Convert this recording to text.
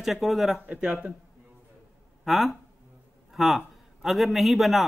Check करो जरा एहतियातन। हाँ हाँ, अगर नहीं बना।